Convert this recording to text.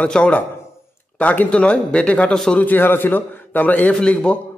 চওড়া, তা কিন্তু নয়, বেটে খাটো সরু চেহারা ছিল। তা আমরা এফ লিখব।